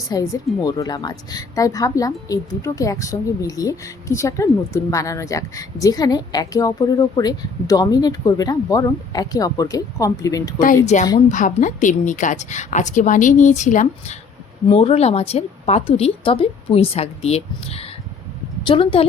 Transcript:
সাইজের মৌরলা মাছ। তাই ভাবলাম এই দুটোকে একসঙ্গে মিলিয়ে কিছু একটা নতুন বানানো যাক, যেখানে একে অপরের ওপরে ডমিনেট করবে না, বরং একে অপরকে কমপ্লিমেন্ট করবে। তাই যেমন ভাবনা তেমনি কাজ। আজকে বানিয়ে নিয়েছিলাম মৌরলা মাছের পাতুরি, তবে পুঁই শাক দিয়ে। চলুন তাহলে।